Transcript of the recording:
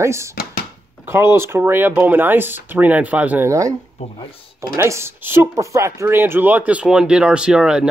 Nice. Carlos Correa, Bowman Ice, 395.99. Bowman Ice. Bowman Ice. Superfractor, Andrew Luck. This one did RCR at